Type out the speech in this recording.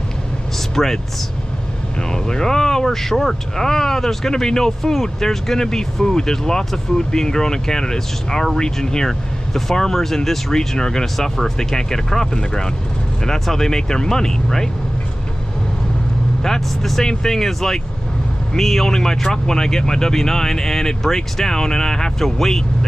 Spreads. You know, like, oh, we're short. Ah, there's going to be no food. There's going to be food. There's lots of food being grown in Canada. It's just our region here. The farmers in this region are going to suffer if they can't get a crop in the ground. And that's how they make their money, right? That's the same thing as like me owning my truck when I get my W9 and it breaks down and I have to wait.